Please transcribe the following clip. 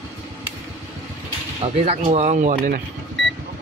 Ở cái rắc nguồn đây này.